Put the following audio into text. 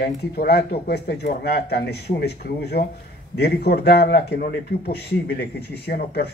Ha intitolato questa giornata Nessuno escluso, di ricordarla che non è più possibile che ci siano persone.